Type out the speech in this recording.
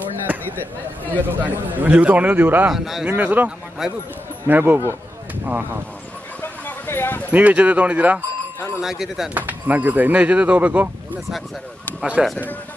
ನೀವು ತೊಗೊಂಡಿರೋದು ಇವರಾ? ನಿಮ್ಮ ಹೆಸರು? ಮೆಹಬೂಬು. ಹಾಂ ಹಾಂ ಹಾಂ. ನೀವು ಎಷ್ಟು ಜೊತೆ ತೊಗೊಂಡಿದ್ದೀರಾ? ನಾನು 4 ಜೊತೆ ತಾನೆ. 4 ಜೊತೆ. ಇನ್ನೂ ಎಷ್ಟು ಜೊತೆ ತೊಗೋಬೇಕು? ಸಾಕು ಸರ್. ಅಷ್ಟೇ.